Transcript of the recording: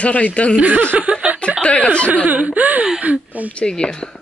살아있다는 듯이 득달같이 나오네. 깜짝이야.